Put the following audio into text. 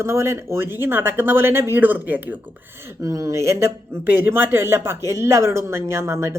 പോലെ ഒരുങ്ങി നടക്കുന്ന പോലെ തന്നെ വീട് വൃത്തിയാക്കി വെക്കും. എന്റെ പെരുമാറ്റം എല്ലാം എല്ലാവരോടും ഞാൻ നന്നായിട്ട്.